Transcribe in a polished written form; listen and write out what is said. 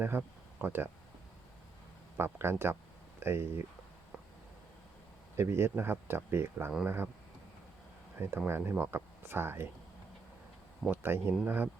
นะครับ ก็จะ ปรับการจับไอ ABS นะครับ จับเบรกหลังนะครับ ให้ทำงานให้เหมาะกับทราย โหมดไต่หินนะครับ